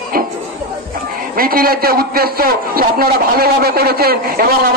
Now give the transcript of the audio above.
মিছিলের যে উদ্দেশ্য আপনারা ভালোভাবে করেছেন এবং।